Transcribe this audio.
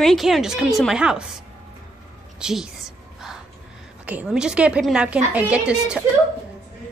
Green Karen just come to my house. Jeez. Okay, let me just get a paper napkin and get this.